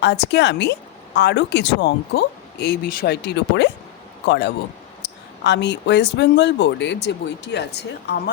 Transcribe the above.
আজকে আমি আরও কিছু অঙ্ক এই বিষয়টির উপরে করাবো। আমি ওয়েস্ট বেঙ্গল বোর্ডের যে বইটি আছে আমার।